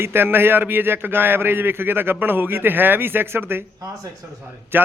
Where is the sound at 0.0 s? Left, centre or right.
Right.